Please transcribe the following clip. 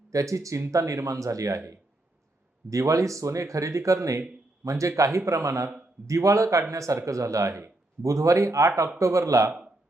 त्याची चिंता निर्माण झाली आहे. दिवाळीत सोने खरेदी करणे म्हणजे काही प्रमाणात दिवाळं काढण्यासारखं झालं आहे. बुधवारी 8 ऑक्टोबरला.